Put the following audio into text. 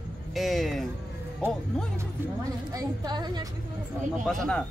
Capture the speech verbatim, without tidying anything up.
Eh, oh, no, ahí está, doña Cristina. No, no pasa nada.